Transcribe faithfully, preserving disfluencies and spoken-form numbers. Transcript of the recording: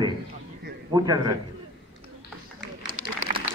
Muchas gracias.